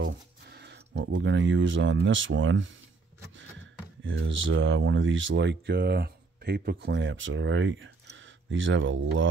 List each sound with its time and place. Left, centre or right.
0.0 s speech: right
4.0 s speech: right